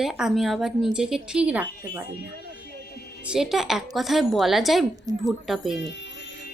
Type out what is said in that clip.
আমি আবার নিজেকে ঠিক রাখতে পারি না। সেটা এক কথায় বলা যায় ভুট্টা প্রেমিক।